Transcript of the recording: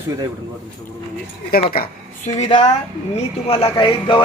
सुविधा आहे कुठून तुमच्याकडून म्हणजे? हे बघा, सुविधा मी तुम्हाला काही.